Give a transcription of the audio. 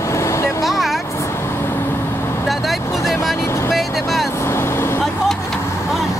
The box that I put the money to pay the bus. I hope it's